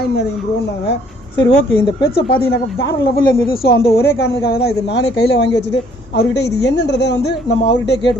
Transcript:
வாங்கினாதீங்க ப்ரோன்னாங்க. சரி ஓகே, இந்த பெட்ஸை பார்த்தீங்கன்னாக்கா வேறு லெவலில் இருந்தது. ஸோ அந்த ஒரே காரணத்துக்காக தான் இது நானே கையில் வாங்கி வச்சுட்டு அவர்கிட்ட இது என்னன்றதை வந்து நம்ம அவர்கிட்டே கேட்டுருவோம்.